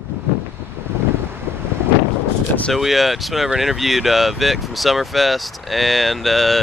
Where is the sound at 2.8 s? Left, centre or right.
Centre.